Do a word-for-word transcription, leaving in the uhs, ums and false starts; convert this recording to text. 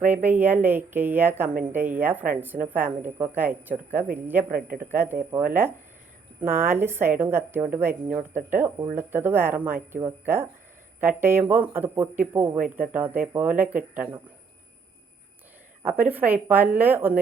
Subscribe ചെയ്യുക, like ചെയ്യുക, comment ചെയ്യുക, ഫ്രണ്ട്സിനും ഫാമിലിക്കൊക്കെ അയച്ചു കൊടുക്കുക. വലിയ ബ്രെഡ് എടുക്കുക, അതേപോലെ നാല് സൈഡും കത്തി കൊണ്ട് വരിഞ്ഞു കൊടുത്തിട്ട് ഉള്ളത്തത് വേറെ മാറ്റി വെക്കുക. കട്ട് ചെയ്യുമ്പം അത് പൊട്ടിപ്പോവരുത് കേട്ടോ, അതേപോലെ കിട്ടണം. അപ്പോൾ ഒരു ഫ്രൈ പാനിൽ ഒന്ന്.